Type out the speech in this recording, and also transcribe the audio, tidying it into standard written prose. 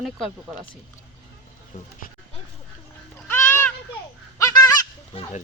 অনেক কয় প্রকার আছে।